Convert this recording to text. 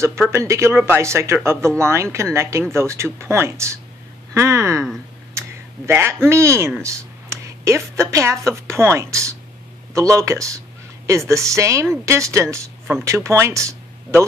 A perpendicular bisector of the line connecting those 2 points. That means if the path of points, the locus, is the same distance from 2 points, those